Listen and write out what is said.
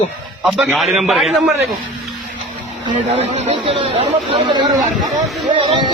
गाड़ी नंबर क्या? नंबर देखो.